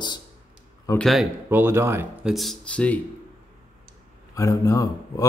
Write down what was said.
Okay, roll a die. Let's see. I don't know.